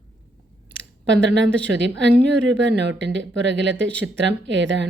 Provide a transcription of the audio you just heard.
12-ാമത്തെ ചോദ്യം, 500 രൂപ നോട്ടിന്റെ പുറകിലത്തെ ചിത്രം ഏതാണ്?